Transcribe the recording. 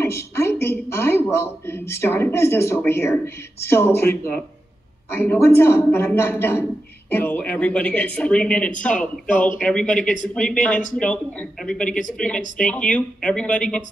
I think I will start a business over here. So Time's up. I know it's up, but I'm not done. No, everybody gets 3 minutes. No, everybody gets 3 minutes. No, everybody gets 3 minutes. Thank you. Everybody gets.